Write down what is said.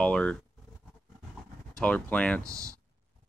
Taller plants.